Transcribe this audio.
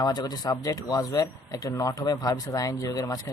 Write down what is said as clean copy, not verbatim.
করছে subject, was, wire, একটা not হবে, ভার্বের সাথে আইএনজি যোগের মাঝখানে।